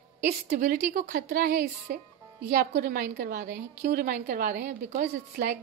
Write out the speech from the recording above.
इस स्टेबिलिटी को खतरा है इससे, ये आपको रिमाइंड करवा रहे हैं। क्यों रिमाइंड करवा रहे हैं? Because it's like